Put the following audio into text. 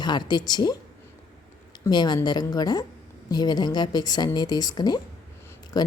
హారతి ఇచ్చి మేమందరం కూడా ఈ విధంగా పిక్స్ అన్నీ తీసుకుని. కొన్ని.